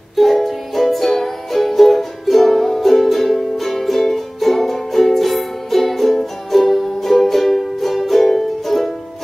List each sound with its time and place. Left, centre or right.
0.1 s music: centre